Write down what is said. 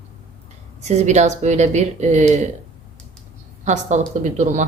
Sizi biraz böyle bir hastalıklı bir duruma.